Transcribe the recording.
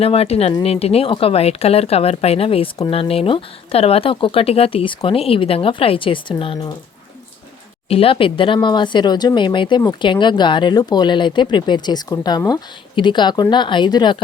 వాటిని అన్నింటినీ ఒక white colour cover పైన వేసుకున్నాను నేను. తర్వాత ఒక్కొక్కటిగా తీసుకొని ఈ విధంగా ఫ్రై చేస్తున్నాను. ఇలా పెద్దల అమావాస్య రోజు మేమైతే ముఖ్యంగా గారెలు, పోలేలు అయితే ప్రిపేర్ చేసుకుంటాము. ఇది కాకుండా 5 రకాల.